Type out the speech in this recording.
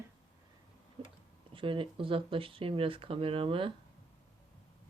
Şöyle uzaklaştırayım biraz kameramı.